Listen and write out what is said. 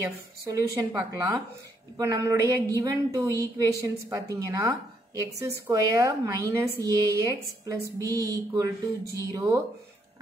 Solution பார்க்கலாம். இப்போ நம்மளுடைய given two equations பார்த்தீங்கன்னா x square minus ax plus b equal to 0.